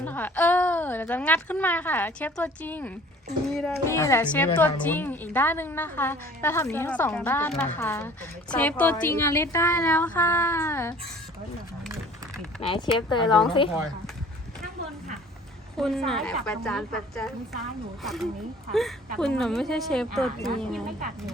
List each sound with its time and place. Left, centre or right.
0.0 s a woman's voice: centre
12.6 s a woman's voice: centre
15.8 s speech: centre